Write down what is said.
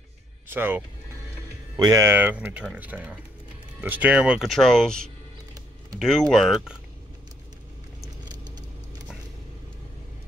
So we have, let me turn this down. The steering wheel controls do work.